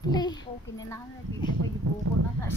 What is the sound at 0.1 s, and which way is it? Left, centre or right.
Speech, centre.